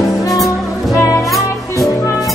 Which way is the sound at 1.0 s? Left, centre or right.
Left.